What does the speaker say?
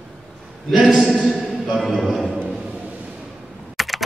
Next, love your wife.